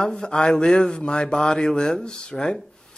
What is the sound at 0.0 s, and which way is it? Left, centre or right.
Speech, left.